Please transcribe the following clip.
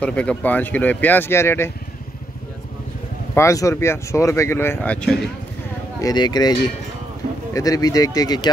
रुपये का 5 किलो है। प्याज क्या रेट है? 500 रुपया, 100 रुपये किलो है। अच्छा जी, ये देख रहे हैं जी। इधर भी देखते हैं कि क्या।